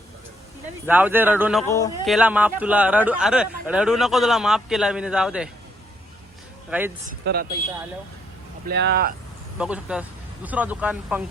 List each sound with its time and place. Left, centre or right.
0.9 s speech: centre
1.6 s speech: centre
2.0 s speech: centre
6.7 s speech: centre
7.3 s speech: right
8.6 s speech: right
9.6 s speech: centre